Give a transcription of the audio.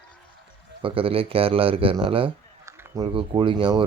பக்கத்துலேயே கேரளா இருக்கிறதுனால உங்களுக்கு கூலிங்காகவும்.